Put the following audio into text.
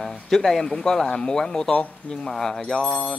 Trước đây em cũng có làm mua bán mô tô, nhưng mà do